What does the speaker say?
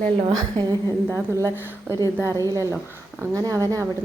എന്താന്നുള്ള ഒരു ഇതറിയില്ലല്ലോ. അങ്ങനെ അവനെ അവിടെ.